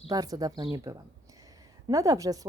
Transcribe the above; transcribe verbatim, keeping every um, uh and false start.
Bardzo dawno nie byłam. No dobrze,